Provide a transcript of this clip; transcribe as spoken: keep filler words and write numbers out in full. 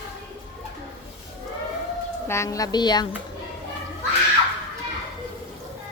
รางระเบียง